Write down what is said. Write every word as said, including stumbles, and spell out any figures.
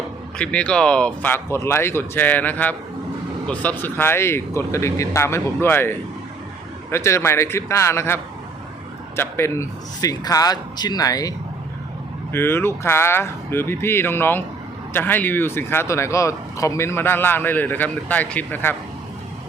คลิปนี้ก็ฝากกดไลค์กดแชร์นะครับ กด Subscribe กดกระดิ่งติดตามให้ผมด้วย แล้วเจอกันใหม่ในคลิปหน้านะครับ จะเป็นสินค้าชิ้นไหน หรือลูกค้าหรือพี่ๆน้องๆ จะให้รีวิวสินค้าตัวไหนก็คอมเมนต์มาด้านล่างได้เลยนะครับในใต้คลิปนะครับ